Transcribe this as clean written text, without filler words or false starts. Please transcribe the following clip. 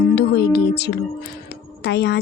বন্ধ হয়ে গিয়েছিল। তাই আজ।